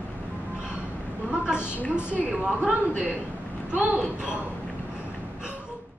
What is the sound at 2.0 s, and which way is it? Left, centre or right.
Speech, right.